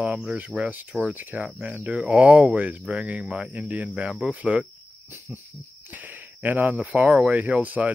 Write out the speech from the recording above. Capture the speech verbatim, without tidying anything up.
Kilometers west towards Kathmandu, always bringing my Indian bamboo flute. And on the faraway hillside